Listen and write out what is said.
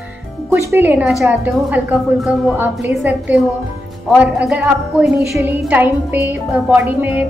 कुछ भी लेना चाहते हो हल्का फुल्का वो आप ले सकते हो। और अगर आपको इनिशियली टाइम पे बॉडी में